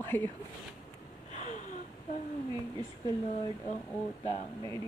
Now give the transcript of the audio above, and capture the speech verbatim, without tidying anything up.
Kayo. Ay, Diyos ko Lord, ang utang na hindi.